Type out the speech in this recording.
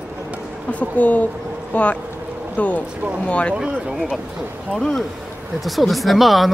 そこはどう思われてますか？そうですね。